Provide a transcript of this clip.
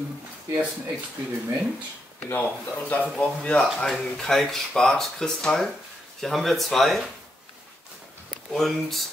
Ersten Experiment. Genau, und dafür brauchen wir einen Kalkspat-Kristall. Hier haben wir zwei. Und